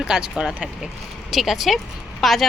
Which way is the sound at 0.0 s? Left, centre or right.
Centre.